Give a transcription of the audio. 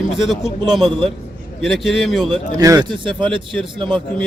Bize de kulp bulamadılar. Gerekeleyemiyorlar. Milletin sefalet içerisinde mahkumiyet.